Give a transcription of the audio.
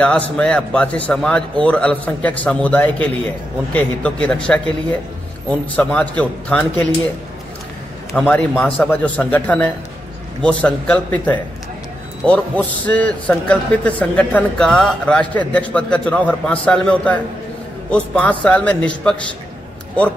प्रयास में अब्बासी समाज और अल्पसंख्यक समुदाय के लिए, उनके हितों की रक्षा के लिए, उन समाज के उत्थान के लिए हमारी महासभा जो संगठन है वो संकल्पित है और उस संकल्पित संगठन का राष्ट्रीय अध्यक्ष पद का चुनाव हर 5 साल में होता है। उस 5 साल में निष्पक्ष और